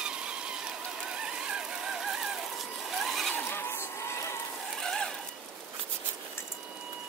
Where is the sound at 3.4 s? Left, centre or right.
Left.